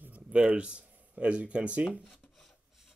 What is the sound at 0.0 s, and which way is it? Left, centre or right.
Speech, right.